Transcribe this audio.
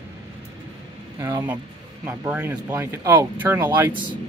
My brain is blanking. Oh, turn the lights.